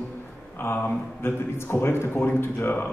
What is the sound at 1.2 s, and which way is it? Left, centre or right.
A man's voice, left.